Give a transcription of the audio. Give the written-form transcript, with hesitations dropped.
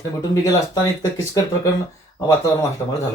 भेटून बी गेला असताना इतकं किचकट प्रकरण वातावरण महाराष्ट्रामध्ये झालं.